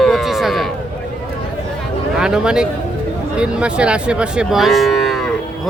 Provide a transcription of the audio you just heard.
25,000। আনুমানিক 3 মাসের আশেপাশে বয়স।